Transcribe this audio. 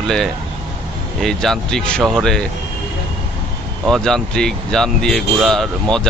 এই যান্ত্রিক শহরে অযান্ত্রিক যান দিয়ে ঘোরার মজা।